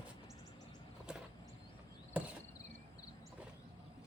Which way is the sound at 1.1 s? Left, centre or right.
Centre.